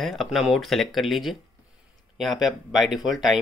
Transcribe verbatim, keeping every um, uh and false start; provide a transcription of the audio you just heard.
है, अपना mode select कर लीजिए। यहाँ पे आप by default time.